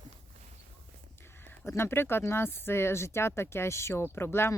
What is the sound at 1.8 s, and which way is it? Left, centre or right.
Speech, left.